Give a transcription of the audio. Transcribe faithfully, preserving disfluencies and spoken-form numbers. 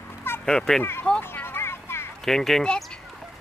เออเป็น หก เก่งเก่ง เจ็ด